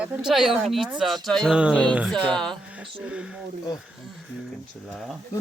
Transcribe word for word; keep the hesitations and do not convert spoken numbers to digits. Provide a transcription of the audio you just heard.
Czajownica, czajownica.